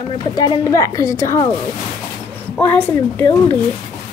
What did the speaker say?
I'm going to put that in the back because it's a holo. Oh, it has an ability.